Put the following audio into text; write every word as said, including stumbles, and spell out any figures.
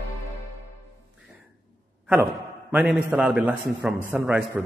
Hello, my name is Talal Belahcen from Sunrise Productions.